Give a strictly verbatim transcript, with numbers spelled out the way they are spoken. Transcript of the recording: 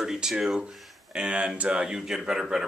thirty-two, and uh, you'd get a better, better.